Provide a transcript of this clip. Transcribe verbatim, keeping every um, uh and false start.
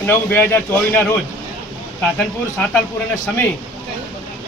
નવ બે હજાર ચોવીસના રોજ રાધનપુર, સાંતલપુર અને સમી.